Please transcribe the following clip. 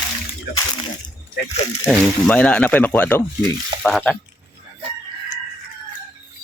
Eh, may na napay makuha to. Pahakan.